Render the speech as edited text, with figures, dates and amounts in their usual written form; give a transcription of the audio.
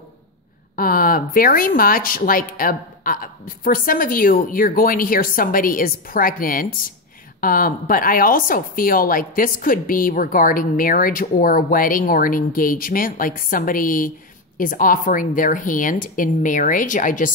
Very much like for some of you, you're going to hear somebody is pregnant. But I also feel like this could be regarding marriage or a wedding or an engagement, like somebody is offering their hand in marriage. I just